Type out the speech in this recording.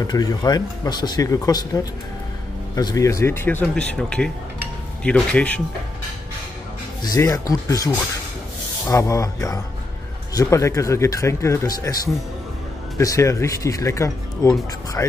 Natürlich auch rein, was das hier gekostet hat. Also wie ihr seht, hier so ein bisschen okay. Die Location sehr gut besucht. Aber ja, super leckere Getränke, das Essen bisher richtig lecker und Preis.